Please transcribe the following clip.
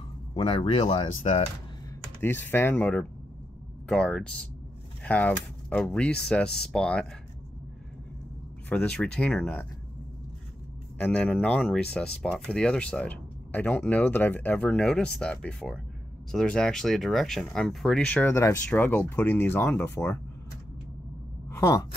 When I realized that these fan motor guards have a recessed spot for this retainer nut and then a non-recessed spot for the other side. I don't know that I've ever noticed that before. So there's actually a direction. I'm pretty sure that I've struggled putting these on before. Huh.